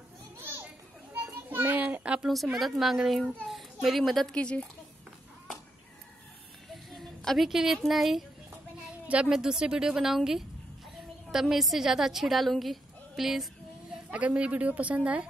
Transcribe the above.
मैं आप लोगों से मदद मांग रही हूँ, मेरी मदद कीजिए। अभी के लिए इतना ही। जब मैं दूसरे वीडियो बनाऊंगी तब मैं इससे ज़्यादा अच्छी डालूंगी। प्लीज़ अगर मेरी वीडियो पसंद आए।